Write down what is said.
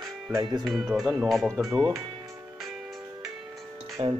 Like this we will draw the knob of the door. And